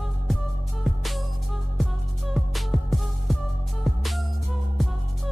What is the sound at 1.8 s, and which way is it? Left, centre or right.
Music, centre.